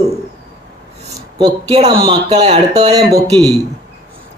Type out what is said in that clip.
പൊക്കിയടാ മക്കളെ, അടുത്തവനെയും പൊക്കി.